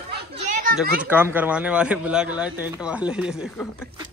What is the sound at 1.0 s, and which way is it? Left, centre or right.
Speech, centre.